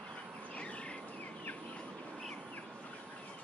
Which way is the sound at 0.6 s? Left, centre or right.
Left.